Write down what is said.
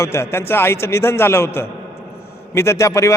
होत्या, त्यांचं आईचं निधन झालं होतं. मी तर त्या परिवार.